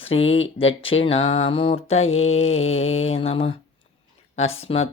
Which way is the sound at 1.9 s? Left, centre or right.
Left.